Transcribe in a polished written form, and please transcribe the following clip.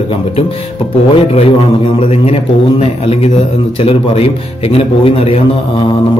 പറ്റും. അപ്പോൾ പോയ ഡ്രൈവ് ആണെന്നുണ്ടെങ്കിൽ നമ്മളിത് എങ്ങനെ പോകുന്നത്, അല്ലെങ്കിൽ ഇത് ചിലർ പറയും എങ്ങനെ പോയി എന്നറിയാവുന്ന നമ്മൾ.